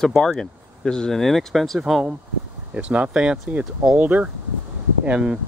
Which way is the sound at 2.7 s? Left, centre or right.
Right.